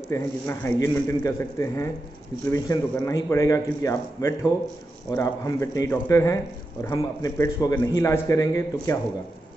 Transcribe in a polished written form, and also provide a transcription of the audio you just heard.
हैं, जितना hygiene maintain कर सकते हैं, प्रिवेंशन तो करना ही पड़ेगा, क्योंकि आप वेट हो और आप हम वेटनरी डॉक्टर हैं और हम अपने पेट्स को अगर नहीं इलाज करेंगे तो क्या होगा।